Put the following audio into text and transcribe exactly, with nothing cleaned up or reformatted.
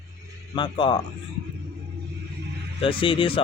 มาเกาะ ตัวซี่ที่